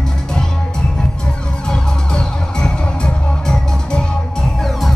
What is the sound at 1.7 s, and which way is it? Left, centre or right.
Music, centre.